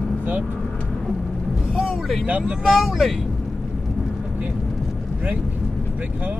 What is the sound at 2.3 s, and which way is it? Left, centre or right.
Speech, right.